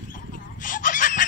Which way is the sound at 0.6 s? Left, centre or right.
Left.